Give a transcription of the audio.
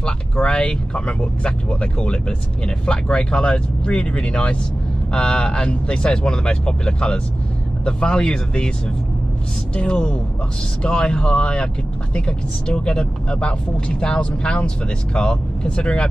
Flat grey, can't remember exactly what they call it, but it's, you know, flat grey colour. It's really, really nice, and they say it's one of the most popular colours. The values of these have still are sky high. I think I could still get about £40,000 for this car, considering I